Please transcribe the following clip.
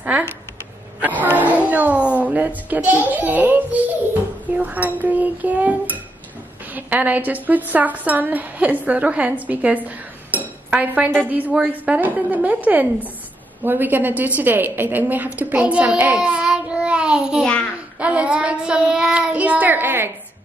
Huh? I know. Let's get you changed. You hungry again? And I just put socks on his little hands because I find that these works better than the mittens. What are we gonna do today? I think we have to paint some eggs. Yeah. Yeah, let's make some Easter eggs.